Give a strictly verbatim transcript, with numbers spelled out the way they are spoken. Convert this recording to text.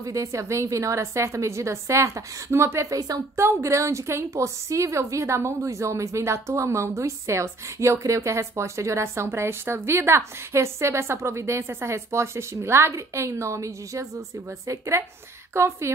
Providência vem, vem na hora certa, medida certa, numa perfeição tão grande que é impossível vir da mão dos homens, vem da tua mão, dos céus. E eu creio que é a resposta de oração para esta vida. Receba essa providência, essa resposta, este milagre, em nome de Jesus. Se você crê, confia.